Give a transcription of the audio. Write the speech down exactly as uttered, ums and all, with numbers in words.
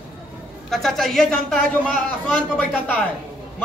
तो चाचा ये जनता है जो आसमान पर बैठाता है।